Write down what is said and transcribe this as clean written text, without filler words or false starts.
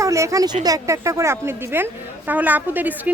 তাহলে এখানে শুধু একটা একটা করে আপনি দিবেন, তাহলে আপুদের স্ক্রিন।